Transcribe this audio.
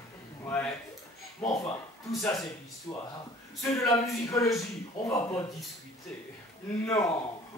Ouais. Mais enfin, tout ça c'est de l'histoire. C'est de la musicologie, on va pas discuter. Non.